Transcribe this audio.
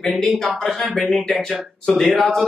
Bending compression and bending tension. So there also